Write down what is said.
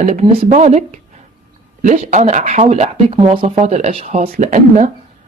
أنا بالنسبة لك ليش أنا أحاول أعطيك مواصفات الأشخاص؟ لأن.